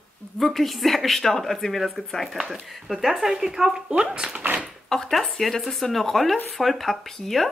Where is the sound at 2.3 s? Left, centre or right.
Centre.